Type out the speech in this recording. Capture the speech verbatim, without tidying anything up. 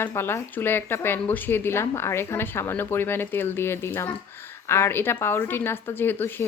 পালা। চুলায় একটা প্যান বসিয়ে দিলাম, আর এখানে সামান্য পরিমাণে তেল দিয়ে দিলাম। আর এটা পাউরুটির নাস্তা যেহেতু, সে।